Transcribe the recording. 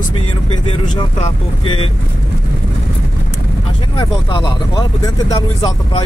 Os meninos perderam o jantar porque a gente não vai voltar lá. Olha, por dentro da luz alta pra